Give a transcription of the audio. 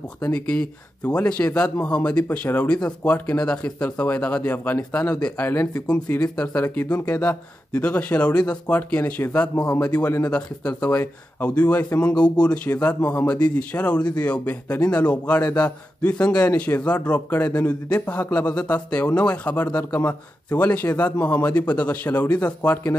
پوښتنې کوي چې ولې شهزاد محمدي په 20 اوریزه سکواډ کې نه ده اخیستل شوی. دغه د افغانستان او د آیرلنډ چې کوم سیریز ترسره کېدونکی ده، د دغه 20 اوریزه سکواډ کې یعنې شهزاد محمدي ولې نه ده اخیستل شوی؟ او دوی وایي چې موږ وګورو، شهزاد محمدي د 20 اوریزو یو بهترینه لوبغاړی ده، دوی څنګه یعنې شهزاد ډراپ کړی ده؟ نو د دې په هکله به زه تاسو ته یو نوی خبر درکړم چې ولې شهزاد محمدي په دغه 20 اوریزه سکواډ کې نه.